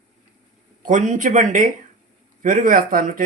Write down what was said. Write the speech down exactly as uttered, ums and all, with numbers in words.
కొంచెమండి పెరుగు వేస్తాను.